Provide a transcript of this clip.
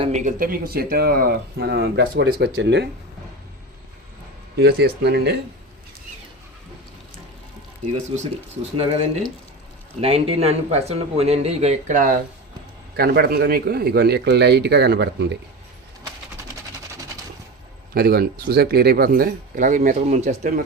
మిగిలితే మీకు చేత మనం బ్రష్ కూడా వేసుకోవచ్చండి. ఇదిగో చేస్తున్నానండి. ఇదిగో చూస్తున్నారు కదండి, 99% పోనండి. ఇగో ఇక్కడ కనపడుతుంది కదా మీకు, ఇగోండి ఇక్కడ లైట్గా కనపడుతుంది. అదిగోండి చూసే క్లియర్ అయిపోతుంది. ఇలాగ మిగతా ముంచేస్తే.